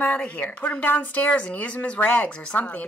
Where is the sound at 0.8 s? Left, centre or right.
Left.